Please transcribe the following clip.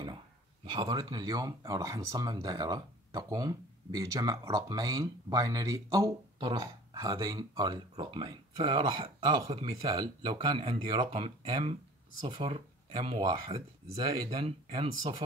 محاضرتنا اليوم راح نصمم دائرة تقوم بجمع رقمين binary أو طرح هذين الرقمين. فراح آخذ مثال، لو كان عندي رقم M0 M1 زائدا N0.